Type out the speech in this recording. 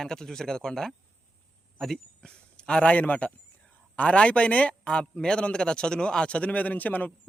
వెనకతలు చూసారు కదా కొండ, అది ఆ రాయి అనమాట. ఆ రాయి పైనే ఆ మీద ఉంది కదా చదును, ఆ చదును మీద నుంచి మనం.